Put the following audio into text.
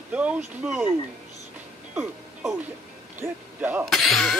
Those moves. Oh yeah, get down.